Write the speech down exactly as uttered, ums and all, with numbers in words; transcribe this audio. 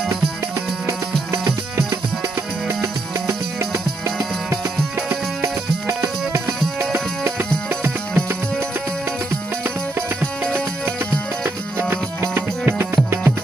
(no speech)